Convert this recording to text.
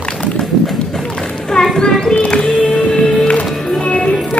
Посмотри, небеса.